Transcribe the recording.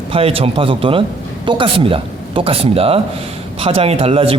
파의 전파 속도는 똑같습니다. 똑같습니다. 파장이 달라지고.